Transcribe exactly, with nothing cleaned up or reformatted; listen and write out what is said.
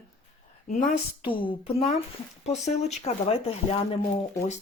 Наступна посилочка, давайте глянемо ось.